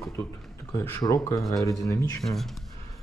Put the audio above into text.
Тут такая широкая, аэродинамичная.